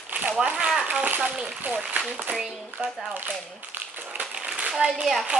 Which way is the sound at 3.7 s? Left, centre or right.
Right.